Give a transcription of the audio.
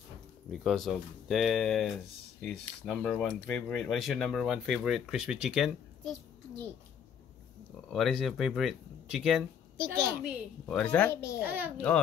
Because of this, his number one favorite. What is your number one favorite crispy chicken? Crispy. What is your favorite chicken? Chicken. What is that? Oh,